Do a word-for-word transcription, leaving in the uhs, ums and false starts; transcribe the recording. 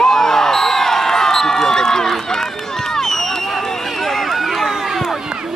Сидел добил.